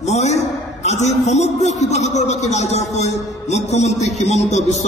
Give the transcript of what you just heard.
মই আজি সমগ্ৰ শিৱসাগৰবাসী ৰাইজৰ হৈ মুখ্যমন্ত্ৰী হিমন্ত বিশ্ব।